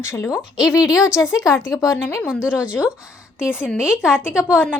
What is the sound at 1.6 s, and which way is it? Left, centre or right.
Speech, left.